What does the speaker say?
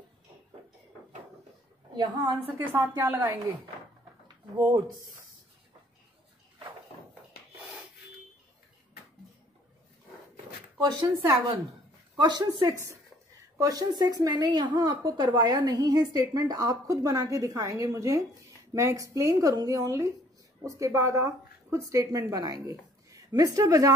यहां आंसर के साथ क्या लगाएंगे? Votes. Question 7, question 6 मैंने यहां आपको करवाया नहीं है स्टेटमेंट, आप खुद बना के दिखाएंगे मुझे, मैं एक्सप्लेन करूंगी ओनली, उसके बाद आप खुद स्टेटमेंट बनाएंगे। मिस्टर बजाज।